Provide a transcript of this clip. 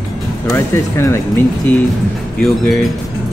The raita is kind of like minty, yogurt.